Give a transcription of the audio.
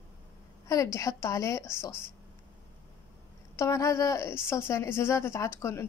هلا بدي أحط عليه الصوص. طبعا هذا الصلصة يعني إذا زادت عندكم.